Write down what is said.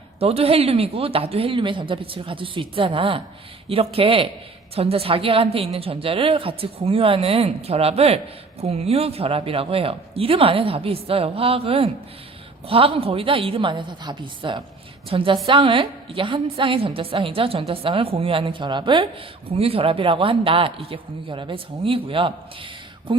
너도 헬륨이고 나도 헬륨의 전자 배치를 가질 수 있잖아. 이렇게 전자 자기한테 있는 전자를 같이 공유하는 결합을 공유 결합이라고 해요. 이름 안에 답이 있어요. 과학은 거의 다 이름 안에 다 답이 있어요. 전자쌍을, 이게 한 쌍의 전자쌍이죠. 전자쌍을 공유하는 결합을 공유 결합이라고 한다. 이게 공유 결합의 정의고요.